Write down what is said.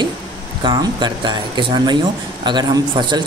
काम करता है। किसान भाइयों, अगर हम फसल